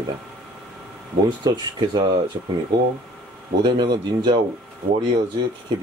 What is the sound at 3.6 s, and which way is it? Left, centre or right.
Speech, right.